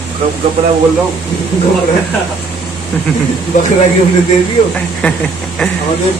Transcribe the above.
कपड़ा बोल रहा हूँ, कपड़ा बकरा गिफ्ट दे दियो। আমাদের।